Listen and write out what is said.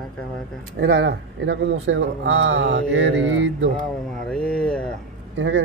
Acá, acá. Era cómo se... Ah, qué lindo. Ave María. Mira qué.